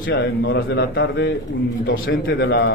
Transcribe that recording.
En horas de la tarde, un docente de la